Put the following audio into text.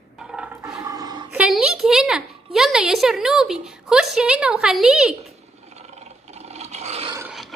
خليك هنا، يلا يا شرنوبي خش هنا وخليك.